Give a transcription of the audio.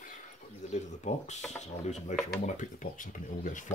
Put them in the lid of the box, so I'll lose them later on when I pick the box up and it all goes flying.